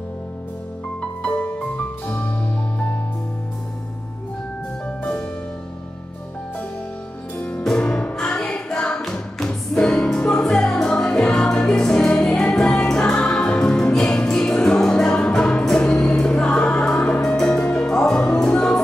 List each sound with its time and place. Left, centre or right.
1.2 s music: left
4.8 s music: left
7.3 s music: left